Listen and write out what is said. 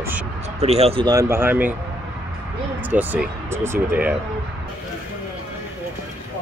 It's a pretty healthy line behind me. Let's go see. Let's go see what they have.